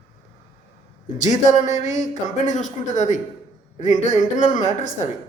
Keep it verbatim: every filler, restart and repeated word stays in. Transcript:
జీతాలు అనేవి కంపెనీ చూసుకుంటుంది. అది ఇది inter internal matters అవి.